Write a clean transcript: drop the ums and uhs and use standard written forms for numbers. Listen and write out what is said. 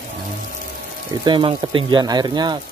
Itu emang ketinggian airnya.